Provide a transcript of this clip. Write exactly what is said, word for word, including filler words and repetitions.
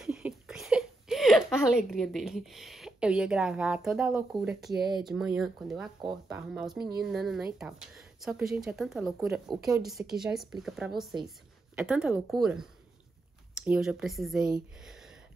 A alegria dele. Eu ia gravar toda a loucura que é de manhã, quando eu acordo, pra arrumar os meninos, nananã e tal. Só que, gente, é tanta loucura. O que eu disse aqui já explica pra vocês. É tanta loucura. E hoje eu precisei.